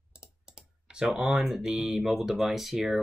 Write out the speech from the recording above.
So on the mobile device here,